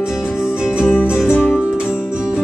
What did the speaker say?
(no speech)